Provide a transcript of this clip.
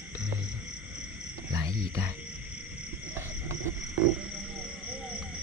Đây là cái gì ta?